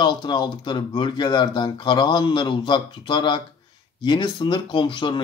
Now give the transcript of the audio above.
Altına aldıkları bölgelerden Karahanları uzak tutarak yeni sınır komşularını